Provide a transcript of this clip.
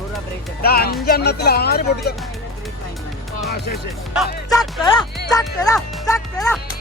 അഞ്ചെണ്ണത്തിൽ ആര് പൊട്ടിച്ച? ചക്കര ചക്കര ചക്കര.